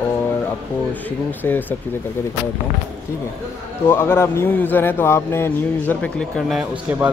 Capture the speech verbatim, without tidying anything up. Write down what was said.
और आपको शुरू से सब चीज़ें करके दिखा देता हूँ, ठीक है। तो अगर आप न्यू यूज़र हैं तो आपने न्यू यूज़र पे क्लिक करना है। उसके बाद।